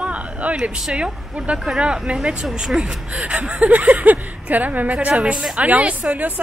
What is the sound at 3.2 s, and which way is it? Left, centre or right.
A woman's voice, right.